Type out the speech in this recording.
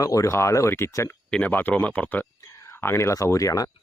ഒരു ഹാള്, ഒരു കിച്ചൺ, പിന്നെ ബാത്റൂം പുറത്ത്, അങ്ങനെയുള്ള സൗകര്യമാണ്.